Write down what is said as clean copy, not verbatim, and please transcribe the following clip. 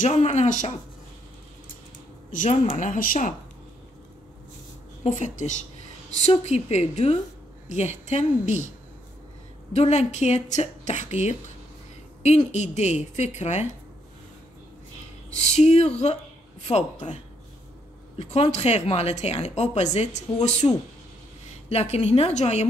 Jeune معناها شاب، jeune معناها شاب. مفتش. S'occuper de يهتم ب. De l'enquête تحقيق. Une idée فكرة. Sur فوق. ال contraire مالتها يعني opposite هو sous، لكن هنا جاية.